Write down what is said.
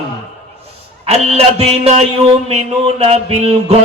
আল্লাযীনা ইউমিনুনা বিল।